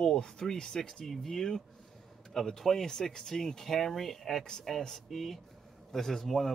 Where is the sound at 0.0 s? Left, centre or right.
Centre.